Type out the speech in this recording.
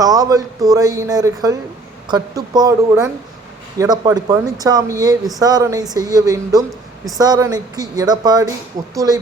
காவல்துறையினர்கள் கட்டுப்பாடுடன் எடப்பாடி பழனிசாமியே விசாரணை செய்ய வேண்டும். விசாரணைக்கு எடப்பாடி ஒத்துழைப்பு.